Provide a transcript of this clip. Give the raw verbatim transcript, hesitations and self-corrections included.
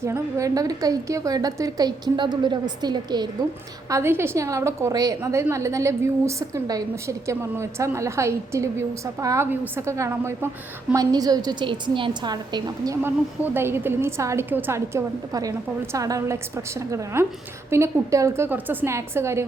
വേണ്ടവർ കഴിക്കുക, വേണ്ടാത്തവർ കഴിക്കണ്ട എന്നുള്ളൊരവസ്ഥയിലൊക്കെ ആയിരുന്നു. അതിനുശേഷം ഞങ്ങളവിടെ കുറേ, അതായത് നല്ല നല്ല വ്യൂസൊക്കെ ഉണ്ടായിരുന്നു. ശരിക്കും പറഞ്ഞു വെച്ചാൽ നല്ല ഹൈറ്റിൽ വ്യൂസ്. അപ്പോൾ ആ വ്യൂസൊക്കെ കാണാൻ പോയപ്പോൾ മഞ്ഞ് ചോദിച്ചു, ചേച്ചി ഞാൻ ചാടട്ടെ എന്ന്. അപ്പോൾ ഞാൻ പറഞ്ഞു, ഓ ധൈര്യത്തിൽ നീ ചാടിക്കോ ചാടിക്കോ പറഞ്ഞിട്ട് പറയണം. അപ്പോൾ അവൾ ചാടാനുള്ള എക്സ്പ്രഷനൊക്കെ ഇടണം. പിന്നെ കുട്ടികൾക്ക് കുറച്ച് സ്നാക്സ് കാര്യങ്ങൾ.